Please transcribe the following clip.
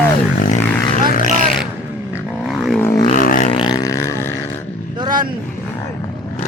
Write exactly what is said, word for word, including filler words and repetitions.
Barbar. Duran.